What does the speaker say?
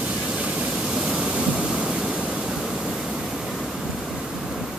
(no speech)